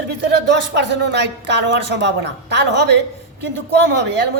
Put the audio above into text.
ভিতরে 10%ও নাই টাল হওয়ার সম্ভাবনা। টাল হবে কিন্তু কম হবে।